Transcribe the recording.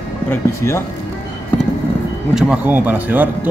Practicidad, mucho más cómodo para cebar.